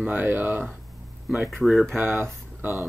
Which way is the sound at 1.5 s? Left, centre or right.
Centre.